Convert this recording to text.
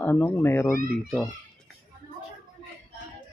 Anong meron dito?